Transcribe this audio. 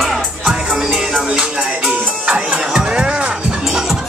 I ain't coming in, I'ma lean like this. I ain't hard.